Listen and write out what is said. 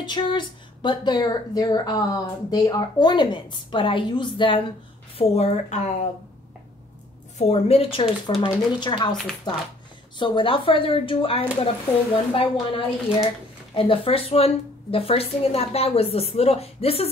Miniatures, but they are ornaments, but I use them for miniatures, for my miniature house and stuff. So without further ado, I'm gonna pull one by one out of here. And the first thing in that bag was this little, this is